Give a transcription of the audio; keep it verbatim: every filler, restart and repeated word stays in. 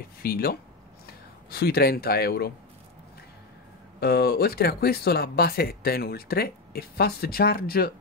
Filo, sui trenta euro. Uh, oltre a questo la basetta inoltre è fast charge.